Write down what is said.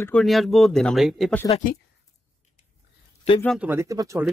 করে নিয়ে আসবো, দেন আমরা এই পাশে রাখি। তো এভরিওয়ান, তোমরা দেখতে পাচ্ছ অলরেডি।